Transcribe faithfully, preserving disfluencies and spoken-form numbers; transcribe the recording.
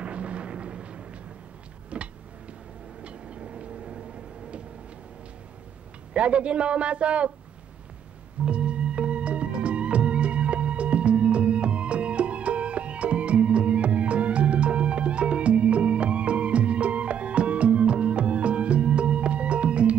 Raja Jin mau masuk.